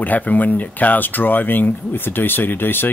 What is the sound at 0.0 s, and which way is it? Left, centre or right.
Speech, left.